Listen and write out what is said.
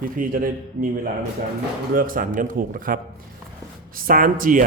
พี่ๆจะได้มีเวลาในการเลือกสรรกันถูกนะครับ ซานเจีย